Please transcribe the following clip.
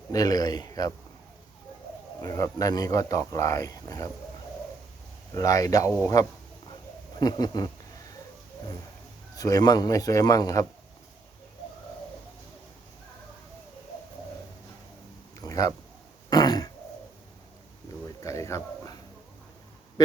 ได้เลยครับ นะครับด้านนี้ก็ตอกลายนะครับ ลายเดาครับ สวยมั่งไม่สวยมั่งครับ นะครับ ดูไกลครับ